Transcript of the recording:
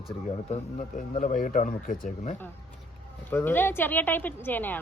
വെച്ചിരിക്കുകയാണ്. ഇപ്പം ഇന്നലെ വൈകിട്ടാണ് മുക്കി വെച്ചേക്കുന്നത്. അപ്പോൾ ഇത് ചെറിയ ടൈപ്പ് ചേനയാണ്.